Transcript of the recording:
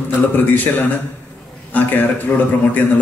എന്നുള്ള പ്രതീക്ഷയിലാണ് ആ ക്യാരക്ടറിലൂടെ പ്രൊമോട്ട് ചെയ്യാന്നുള്ള.